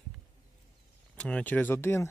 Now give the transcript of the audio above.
Через один.